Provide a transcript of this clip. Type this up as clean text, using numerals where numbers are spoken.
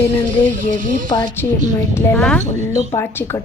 ಏನಂದರೆ ಹೆವಿ ಪಾಚಿ, ಮೆಟ್ಲೆಲ್ಲ ಫುಲ್ಲು ಪಾಚಿ.